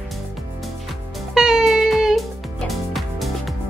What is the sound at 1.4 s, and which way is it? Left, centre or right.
Music, centre.